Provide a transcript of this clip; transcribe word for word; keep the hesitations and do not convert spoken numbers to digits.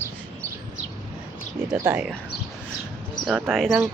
Dito tayo. Gawa tayo ng